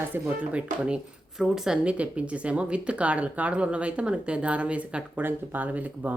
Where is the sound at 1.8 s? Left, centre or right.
Right.